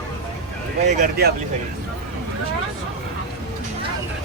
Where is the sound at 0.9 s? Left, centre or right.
Right.